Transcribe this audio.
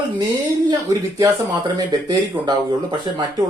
നേരിയ ഒരു വ്യത്യാസം മാത്രമേ ബത്തേരിക്ക് ഉണ്ടാവുകയുള്ളൂ. പക്ഷെ മറ്റുള്ള